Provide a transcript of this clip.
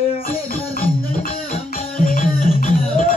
சேவர் நன்னாம் தானே.